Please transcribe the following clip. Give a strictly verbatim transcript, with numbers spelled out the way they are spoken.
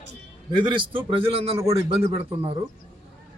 బెదిరిస్తూ ప్రజలందరినీ కూడా ఇబ్బంది పెడుతున్నారు.